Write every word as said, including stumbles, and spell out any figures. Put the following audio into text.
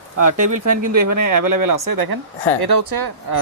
Table fan কিন্তু এখানে available আছে, দেখেন। হ্যাঁ। এটা হচ্ছে।